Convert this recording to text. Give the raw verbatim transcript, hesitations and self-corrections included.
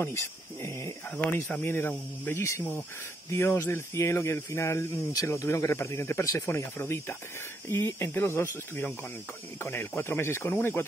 Eh, Adonis también era un bellísimo dios del cielo que al final mm, se lo tuvieron que repartir entre Perséfone y Afrodita. Y entre los dos estuvieron con, con, con él, cuatro meses con una y cuatro